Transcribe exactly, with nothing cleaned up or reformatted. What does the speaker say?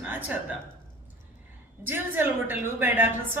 చేద్దాం. జీవజల ఊటలు by doctor.